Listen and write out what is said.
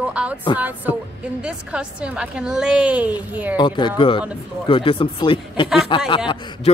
Go outside, so in this costume I can lay here. Okay, good. On the floor. Good, do some sleep. Yeah.